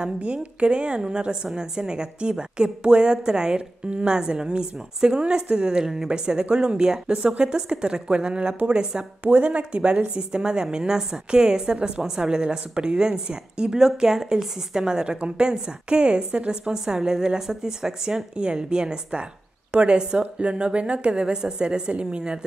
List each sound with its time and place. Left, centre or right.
0.0 s a woman's voice: right
9.2 s a woman's voice: right
16.7 s a woman's voice: centre